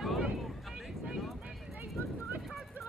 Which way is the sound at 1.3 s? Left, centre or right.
Right.